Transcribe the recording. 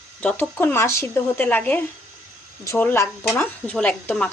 যতক্ষণ মাছ সিদ্ধ হতে লাগে ঝোল লাগবো না, ঝোল একদম।